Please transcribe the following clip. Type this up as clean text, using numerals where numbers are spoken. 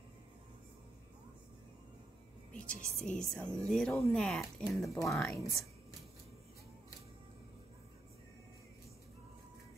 BG sees a little gnat in the blinds.